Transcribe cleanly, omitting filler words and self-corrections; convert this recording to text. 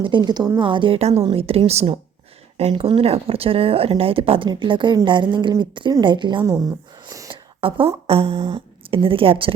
എന്നിട്ട് എനിക്ക് തോന്നുന്നു ആദ്യമായിട്ടാണെന്ന് തോന്നുന്നു ഇത്രയും സ്നോ. എനിക്കൊന്ന് കുറച്ചൊരു 2018 ഉണ്ടായിരുന്നെങ്കിലും ഇത്രയും ഉണ്ടായിട്ടില്ല എന്ന് തോന്നുന്നു. അപ്പോൾ ഇന്നത് ക്യാപ്ചർ.